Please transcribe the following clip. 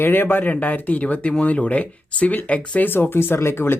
7/2023-ലൂടെ civil excise ഓഫീസറിലേക്ക്.